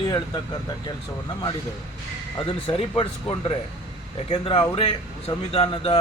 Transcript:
ಹೇಳ್ತಕ್ಕಂಥ ಕೆಲಸವನ್ನು ಮಾಡಿದ್ದೇವೆ. ಅದನ್ನು ಸರಿಪಡಿಸ್ಕೊಂಡ್ರೆ, ಯಾಕೆಂದರೆ ಅವರೇ ಸಂವಿಧಾನದ.